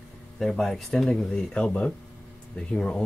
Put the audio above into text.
Thereby extending the elbow, the humeral.